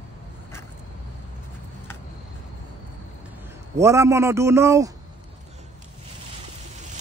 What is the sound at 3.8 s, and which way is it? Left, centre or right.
Speech, centre.